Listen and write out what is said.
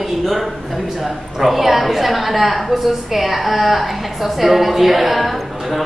Indoor tapi bisa Rokok. Iya, terus emang ada khusus kayak exhaust Iya. Kita.